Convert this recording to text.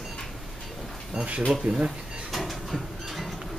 How's she looking, eh?